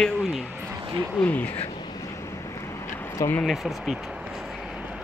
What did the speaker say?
U nich. V tom Need for Speed.